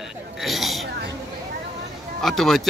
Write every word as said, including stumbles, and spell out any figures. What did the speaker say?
あとは。